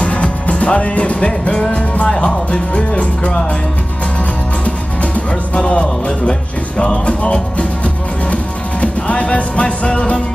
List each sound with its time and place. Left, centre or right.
0.0 s music: left
1.7 s speech: left
4.6 s music: left